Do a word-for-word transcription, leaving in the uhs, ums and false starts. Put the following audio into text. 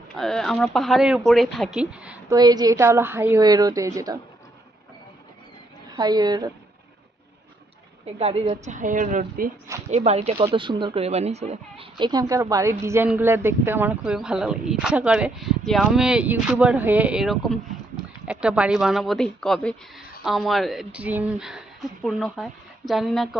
আমরা পাহাড়ের উপরে থাকি। তো এই যে এটা হলো হাইওয়ে রোড, এই যেটা হাইওয়ে রোড, এই গাড়ি যাচ্ছে হাইওয়ে রোড দিয়ে। এই বাড়িটা কত সুন্দর করে বানিয়েছে দেখো। এখানকার বাড়ির ডিজাইনগুলো দেখতে আমার খুবই ভালো লাগে। ইচ্ছা করে যে আমি ইউটিউবার হয়ে এরকম একটা বাড়ি বানাবো, দেখি কবে আমার ড্রিম পূর্ণ হয়, জানি না।